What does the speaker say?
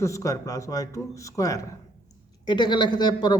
Two square plus y two square. এটাকে লেখা যায় পর।